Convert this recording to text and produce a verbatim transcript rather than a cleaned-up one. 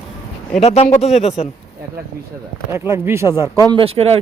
এটার দাম কত চাইতেছেন? এক লাখ বিশ হাজার। এক লাখ বিশ হাজার, কম বেশ করে আর।